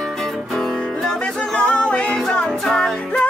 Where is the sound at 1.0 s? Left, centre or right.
Centre.